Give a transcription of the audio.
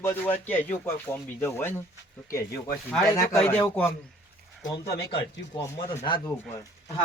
બધું વાત કહેજો, કોઈ કોમ બીજો હોય ને તો કહેજો, કોઈ ચિંતા ના હા, એ તો કહી કરવાની. દેવું કોમ. કોમ તો અમે કરશું, કોમમાં તો ના જોવું પડે.